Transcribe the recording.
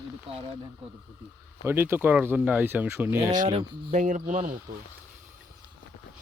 ওইটাই তো করার জন্য আইছি, আমি শুনিয়ে আসলাম। ব্যাঙের পোনার মতো।